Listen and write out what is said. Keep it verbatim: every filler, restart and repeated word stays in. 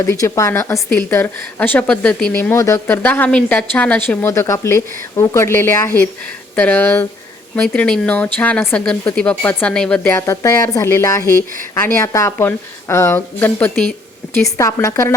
हळदीचे पानं असतील तर अशा पद्धतीने मोदक. तर दहा मिनिटात छान असे मोदक आपले उकडलेले आहेत. तर मैत्रिणींनो, छान असा गणपती बाप्पाचा नैवेद्य आता तयार झालेला आहे आणि आता आपण गणपतीची स्थापना करणार.